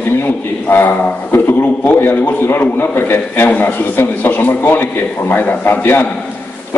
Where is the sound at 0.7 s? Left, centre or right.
Left.